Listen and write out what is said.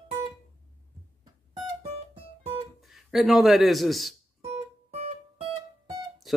Right, and all that is is so.